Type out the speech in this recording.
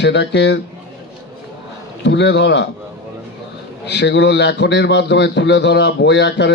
সেটাকে তুলে ধরা, সেগুলো লেখনের মাধ্যমে তুলে ধরা, বই আকারে।